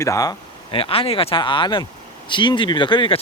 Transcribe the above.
예, 아내가 잘 아는 지인 집입니다. 그러니까.